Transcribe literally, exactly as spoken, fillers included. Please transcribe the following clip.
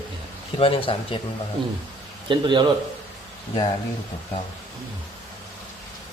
คิดว่าหนึ่งสามเจ็ดมันบ่ครับ อืมเขียนตัวเดียวรถ อย่าลืมตัวเก่า